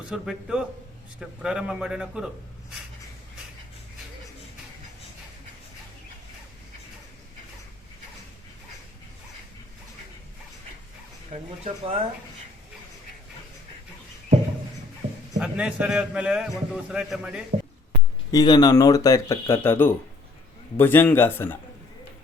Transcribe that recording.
ಉಸಿರು ಬಿಟ್ಟು ಸ್ಟೆಪ್ ಪ್ರಾರಂಭ ಮಾಡೋಣ. ಕೂರು. ಕಣ್ಮುಚ್ಚಪ್ಪ. 15 ಸರಿ ಆದಮೇಲೆ ಒಂದು ಉಸಿರಾಟ ಮಾಡಿ. ಈಗ ನಾವು ನೋಡ್ತಾ ಇರ್ತಕ್ಕಂಥದ್ದು ಭುಜಂಗಾಸನ.